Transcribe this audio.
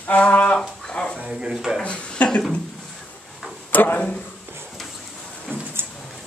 Ah, ej, men svært.